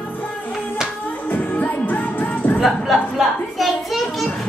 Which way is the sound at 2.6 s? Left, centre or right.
Centre.